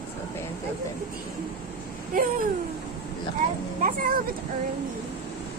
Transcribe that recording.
It's okay until 10 p.m. Laki niya. That's a little bit early.